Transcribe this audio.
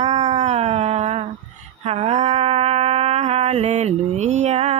Hallelujah.